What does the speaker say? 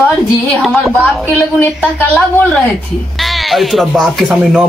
Sir जी, हमारे बाप के लगुन इतना काला बोल रहे थे। अरे तोरा बाप के सामने न।